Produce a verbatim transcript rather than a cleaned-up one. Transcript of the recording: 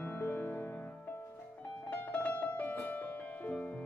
(no speech)